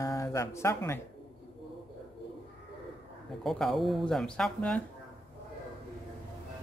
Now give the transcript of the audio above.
Giảm sóc này, có cả u giảm sóc nữa.